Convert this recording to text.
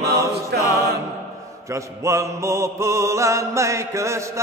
Almost done. Just one more pull and make a start.